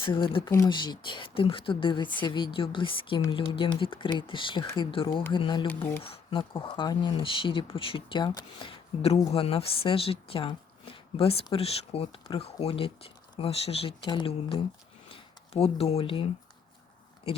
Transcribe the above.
Сили, допоможіть тим, хто дивиться відео, близьким людям відкрити шляхи дороги на любов, на кохання, на щирі почуття друга, на все життя. Без перешкод приходять в ваше життя люди по долі.